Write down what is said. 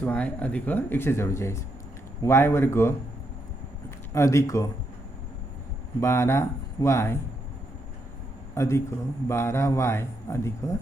Y अधिक 144, Y वर्ग अधिक 12 वाय अधिक 12 वाय अधिक.